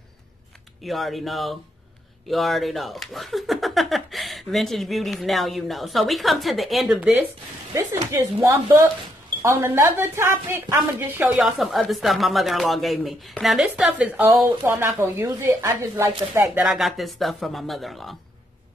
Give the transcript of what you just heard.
You already know. You already know. Vintage Beauties, now you know. So we come to the end of this. This is just one book. On another topic, I'm going to just show y'all some other stuff my mother-in-law gave me. Now, this stuff is old, so I'm not going to use it. I just like the fact that I got this stuff from my mother-in-law.